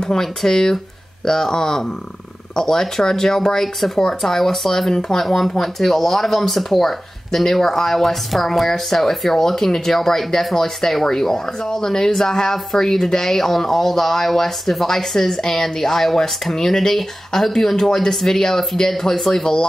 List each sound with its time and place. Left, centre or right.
0.0 s speech: left
3.6 s speech: centre